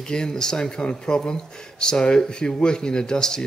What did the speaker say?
Again, the same kind of problem. So if you're working in a dusty